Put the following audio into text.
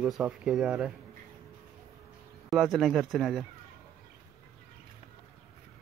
को साफ़ किया जा रहा है। चलें घर चले जा।